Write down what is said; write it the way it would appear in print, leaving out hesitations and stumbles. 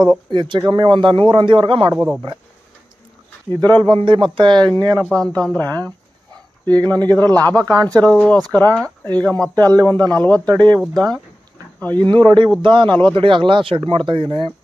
ಹೆಚ್ಚು ಕಮ್ಮಿ ಒಂದು 100 ಹಂದಿವರೆಗೆ ಮಾಡ್ಬೋದು ಒಬ್ಬರೇ. ಇದರಲ್ಲಿ ಬಂದು ಮತ್ತೆ ಇನ್ನೇನಪ್ಪ ಅಂತ ಅಂದರೆ, ಈಗ ನನಗೆ ಇದ್ರಲ್ಲಿ ಲಾಭ ಕಾಣಿಸಿರೋದಕ್ಕೋಸ್ಕರ ಈಗ ಮತ್ತೆ ಅಲ್ಲಿ ಒಂದು 40 ಅಡಿ ಉದ್ದ, 200 ಅಡಿ ಉದ್ದ, 40 ಅಡಿ ಅಗಲ ಶೆಡ್ ಮಾಡ್ತಾಯಿದ್ದೀನಿ.